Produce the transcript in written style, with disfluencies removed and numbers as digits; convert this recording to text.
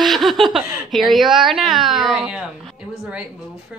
Here you are now. Here I am. It was the right move for